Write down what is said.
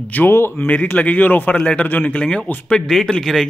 जो मेरिट लगेगी और ऑफर लेटर जो निकलेंगे उस पर डेट लिखी रहेगी।